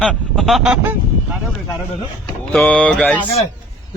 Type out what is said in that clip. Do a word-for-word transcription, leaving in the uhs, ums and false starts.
તો ગાઈસ.